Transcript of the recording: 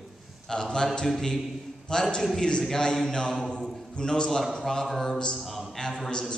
Platitude Pete. Platitude Pete is a guy you know who knows a lot of proverbs, aphorisms.